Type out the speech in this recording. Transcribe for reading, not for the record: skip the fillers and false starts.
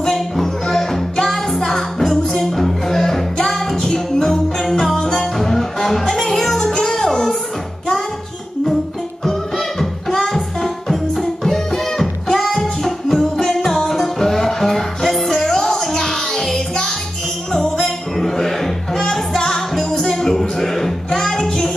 Gotta stop losing. Gotta keep moving on. Let me hear all the girls. Gotta keep moving. Gotta stop losing. Gotta keep moving on. Let's hear all the guys. Gotta keep moving. Gotta stop losing. Gotta keep.